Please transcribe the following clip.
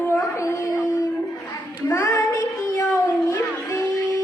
রহিম। মালিক ইয়াউমিদ্দিন।